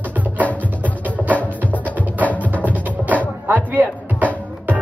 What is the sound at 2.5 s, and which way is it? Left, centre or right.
Music, right.